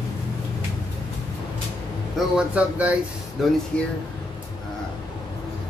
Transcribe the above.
So what's up guys? Don is here.